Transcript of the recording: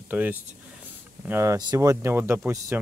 То есть сегодня вот, допустим,